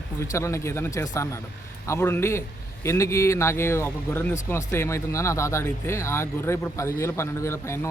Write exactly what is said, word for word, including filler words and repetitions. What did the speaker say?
ఫ్యూచర్లో నీకు ఏదైనా చేస్తా అన్నాడు. అప్పుడు ఉండి ఎందుకు నాకు ఒక గొర్రెని తీసుకుని వస్తే ఏమవుతుందని ఆ తాత అడిగితే, ఆ గొర్రె ఇప్పుడు పదివేలు పన్నెండు వేల పైన.